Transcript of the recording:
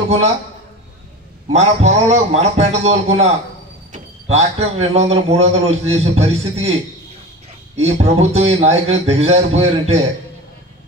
మన పొలంలో మన పెంట తోలుకున్న ట్రాక్టర్ 200-300 వసూలు చేసే పరిస్థితికి ఈ ప్రభుత్వం, ఈ నాయకులు దిగజారిపోయారంటే.